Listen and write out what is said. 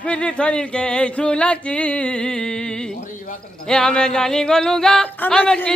ଫିରି ଥରିକେ ଝୁଲାଚି। ଏ ଆମେ ଜାନି ଗଲୁ ଗା, ଆମେ।